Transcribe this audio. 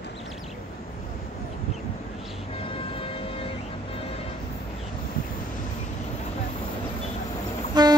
(no speech)